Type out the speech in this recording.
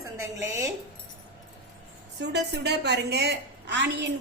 சொந்தங்களே, சுட சுட பாருங்க ஆனியன்.